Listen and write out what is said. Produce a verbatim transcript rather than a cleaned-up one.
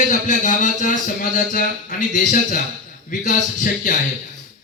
आपल्या गावाचा, समाजाचा आणि देशाचा विकास शक्य आहे.